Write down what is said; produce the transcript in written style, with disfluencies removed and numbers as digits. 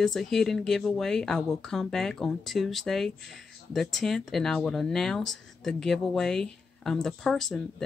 Is a hidden giveaway. I will come back on Tuesday the 10th and I will announce the giveaway, the person.